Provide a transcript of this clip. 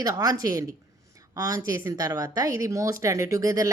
ఇది ఆన్ చేయండి. ఆన్ చేసిన తర్వాత ఇది మోస్ట్ అండి టుగెదర్.